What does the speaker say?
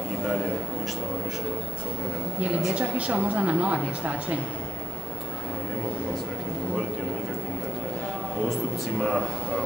I dalje ništa vam više od toga ne mogu. Je li dječak išao možda na nova vještačenja? Ne mogu vam, dakle, govoriti o nikakvim, dakle, postupcima.